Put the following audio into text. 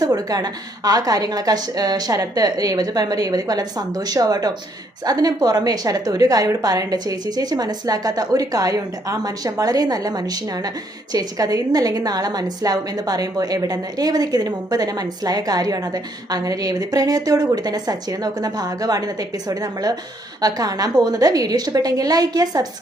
കൊടുക്കുകയാണ്. ആ കാര്യങ്ങളൊക്കെ ശരത്ത് രേവതി പറയുമ്പോൾ രേവതിക്ക് വല്ലാത്ത സന്തോഷമാവട്ടോ. അതിന് പുറമെ ശരത്ത് ഒരു കാര്യം കൂടി പറയണ്ടേ, ചേച്ചി മനസ്സിലാക്കാത്ത ഒരു കാര്യമുണ്ട്. ആ മനുഷ്യൻ വളരെ നല്ല മനുഷ്യനാണ്, ചേച്ചിക്ക് അത് ഇന്നല്ലെങ്കിൽ നാളെ മനസ്സിലാവും എന്ന് പറയുമ്പോൾ എവിടെന്ന് രേവതിക്ക് ഇതിന് മുമ്പ് തന്നെ മനസ്സിലായ കാര്യമാണത്. അങ്ങനെ രേവതി പ്രണയത്തോടു കൂടി തന്നെ സച്ചിനെ നോക്കുന്ന ഭാഗമാണ് ഇന്നത്തെ എപ്പിസോഡിൽ നമ്മൾ കാണാൻ പോകുന്നത്. വീഡിയോ ഇഷ്ടപ്പെട്ടെങ്കിൽ ലൈക്ക് ചെയ്യുക, സബ്സ്ക്രൈബ്.